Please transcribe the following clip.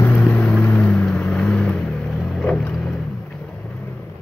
(no speech)